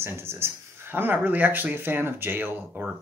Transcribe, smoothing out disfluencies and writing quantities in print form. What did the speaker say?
Sentences. I'm not really actually a fan of jail or